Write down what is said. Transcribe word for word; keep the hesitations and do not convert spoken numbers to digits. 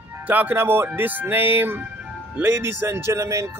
Talking about this name, ladies and gentlemen.